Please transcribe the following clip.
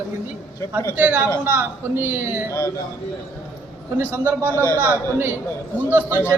జరిగింది. అంతేకాకుండా కొన్ని కొన్ని సందర్భాల్లో కూడా కొన్ని ముందస్తు.